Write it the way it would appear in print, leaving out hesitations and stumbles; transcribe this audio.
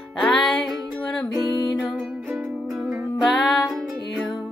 I wanna be known by you.